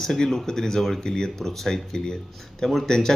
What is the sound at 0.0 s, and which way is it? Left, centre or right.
Speech, centre.